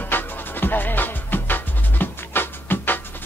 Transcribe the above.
Hey.